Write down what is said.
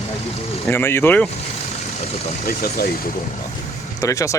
Я наїдурив? А що там, 3 часа і додому нахуй. 3 часа.